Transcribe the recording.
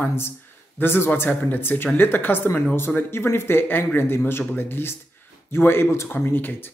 This is what's happened, etc. And let the customer know so that even if they're angry and they're miserable, at least you are able to communicate.